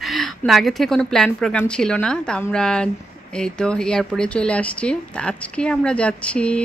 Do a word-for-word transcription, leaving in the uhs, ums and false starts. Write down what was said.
আগে থেকে কোনো প্ল্যান প্রোগ্রাম ছিল না, তা আমরা এই তো এয়ারপোর্টে চলে আসছি। তা আজকে আমরা যাচ্ছি।